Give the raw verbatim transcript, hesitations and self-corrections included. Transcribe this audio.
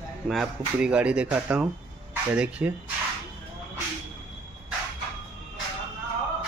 मैं आपको पूरी गाड़ी दिखाता हूँ, ये देखिए।